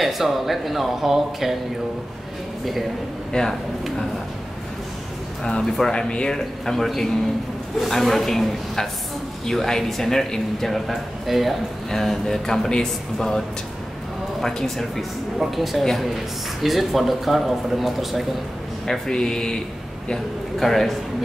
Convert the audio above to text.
Okay, so let me know, how can you be here? Yeah. Before I'm here, I'm working as UI designer in Jakarta. Yeah. And the company is about parking service. Parking service. Yeah. Is it for the car or for the motorcycle? Every, yeah, car.